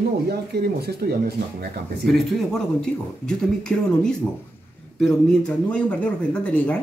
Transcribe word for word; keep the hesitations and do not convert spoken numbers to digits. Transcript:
No, ya queremos esto, ya no es una comunidad campesina. Pero estoy de acuerdo contigo, yo también quiero lo mismo. Pero mientras no hay un verdadero representante legal,